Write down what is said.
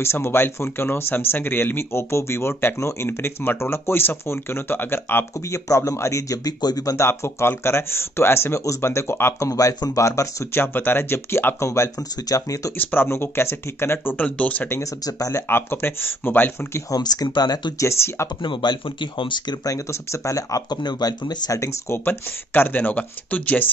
सा mobile phone क्यों ना हो, Samsung, Realme, Oppo, Vivo, Tecno, Infinix, Motorola, कोई सा फोन क्यों ना हो, तो अगर आपको भी ये प्रॉब्लम आ रही है जब भी कोई भी बंदा आपको कॉल कर रहा है तो ऐसे में उस बंदे को आपका मोबाइल फोन बार बार स्विच ऑफ बता रहा है, जबकि आपका mobile phone switch off नहीं है, तो इस प्रॉब्लम को कैसे ठीक करना है। टोटल दो सेटिंग है। सबसे पहले आपको अपने मोबाइल फोन की होम स्क्रीन पर आना है। तो जैसे ही आप अपने मोबाइल फोन की होम स्क्रीन पर आएंगे तो सबसे पहले आपको अपने मोबाइल फोन में सेटिंग्स को ओपन कर देना होगा। तो जैसे